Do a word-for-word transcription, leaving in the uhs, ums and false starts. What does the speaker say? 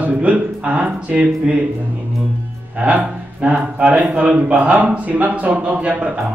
Sudut A C B yang ini ya. Nah, kalian kalau lebih paham, simak contoh yang pertama.